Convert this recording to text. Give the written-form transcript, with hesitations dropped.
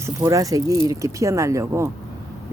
보라색이 이렇게 피어나려고.